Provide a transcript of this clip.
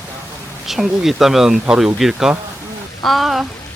천국이 있다면 바로 여기일까? 아.